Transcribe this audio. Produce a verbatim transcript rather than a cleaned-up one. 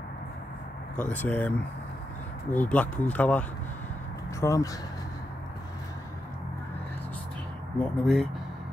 Got this um, old Blackpool Tower tram just rotting away.